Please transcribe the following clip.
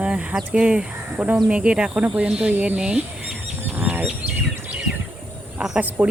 আজকে কোনো মেঘের এখনও পর্যন্ত ইয়ে নেই, আর আকাশ।